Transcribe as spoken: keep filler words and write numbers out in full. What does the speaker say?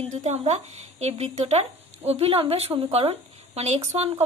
বিন্দুতে আমরা এই বৃত্তটার অভিলম্বের সমীকরণ, মানে এক্স ওয়ান।